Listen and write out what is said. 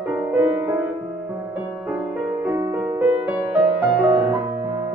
(no speech)